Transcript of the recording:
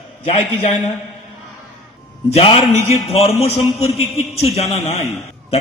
যায় কি যায় না? যার নিজের ধর্ম সম্পর্কে কিচ্ছু জানা নাই।